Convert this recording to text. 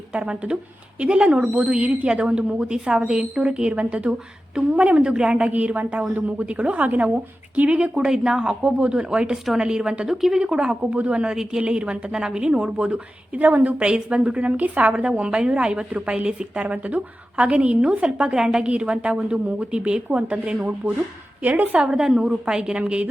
ಸಿಗ್ತಾ ಇರುವಂಥದ್ದು. ಇದೆಲ್ಲ ನೋಡ್ಬೋದು. ಈ ರೀತಿಯಾದ ಒಂದು ಮೂಗುತಿ 1800ಕ್ಕೆ ಇರುವಂಥದ್ದು. ತುಂಬಾನೇ ಒಂದು ಗ್ರ್ಯಾಂಡ್ ಆಗಿ ಇರುವಂತಹ ಒಂದು ಮೂಗುತಿಗಳು. ಹಾಗೆ ನಾವು ಕಿವಿಗೆ ಕೂಡ ಇದನ್ನ ಹಾಕೋಬಹುದು. ವೈಟ್ ಸ್ಟೋನ್ ಅಲ್ಲಿ ಇರುವಂಥದ್ದು ಕಿವಿಗೆ ಕೂಡ ಹಾಕೋಬಹುದು ಅನ್ನೋ ರೀತಿಯಲ್ಲೇ ಇರುವಂಥದ್ದನ್ನ ನಾವಿಲ್ಲಿ ನೋಡ್ಬೋದು. ಇದರ ಒಂದು ಪ್ರೈಸ್ ಬಂದ್ಬಿಟ್ಟು ನಮಗೆ 1950 ರೂಪಾಯಲ್ಲಿ ಸಿಗ್ತಾ ಇರುವಂಥದ್ದು. ಹಾಗೆಯೇ ಇನ್ನೂ ಸ್ವಲ್ಪ ಗ್ರ್ಯಾಂಡ್ ಆಗಿ ಇರುವಂತಹ ಒಂದು ಮೂಗುತಿ ಬೇಕು ಅಂತಂದ್ರೆ ನೋಡ್ಬೋದು, 2100 ರೂಪಾಯಿಗೆ ನಮಗೆ ಇದು.